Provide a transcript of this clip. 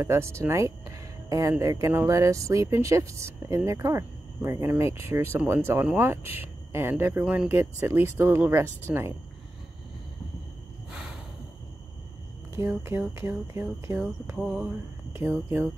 With us tonight, and they're gonna let us sleep in shifts in their car. We're gonna make sure someone's on watch and everyone gets at least a little rest tonight. Kill, kill, kill, kill, kill the poor. Kill, kill,